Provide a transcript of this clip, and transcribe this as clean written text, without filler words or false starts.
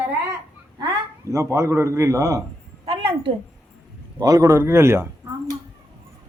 ஆ. இதான் பால் குடம் இருக்கிறீங்களா? தரலாங்கிட்டு. பால் குடம் இருக்கிறியா இல்லையா? ஆமாம்.